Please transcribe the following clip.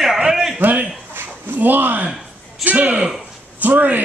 Ready? Ready? 1, 2, 3.